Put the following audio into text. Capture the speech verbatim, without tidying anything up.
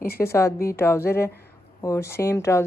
इसके साथ भी ट्राउज़र है और सेम ट्राउज़र।